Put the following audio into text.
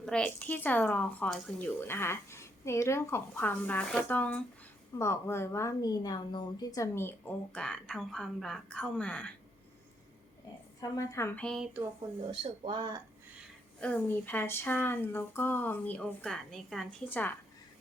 เร็จที่จะรอคอยคุณอยู่นะคะ ในเรื่องของความรักก็ต้องบอกเลยว่ามีแนวโน้มที่จะมีโอกาสทางความรักเข้ามาทำให้ตัวคุณรู้สึกว่า เออมี passion แล้วก็มีโอกาสในการที่จะ